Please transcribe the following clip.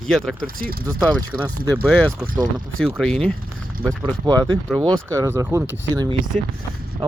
Є тракторці, доставочка у нас йде безкоштовно по всій Україні, без передплати, привозка, розрахунки всі на місці.